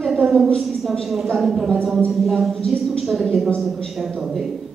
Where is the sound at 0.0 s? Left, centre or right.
Centre.